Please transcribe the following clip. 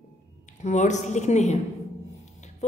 Words लिखने हैं।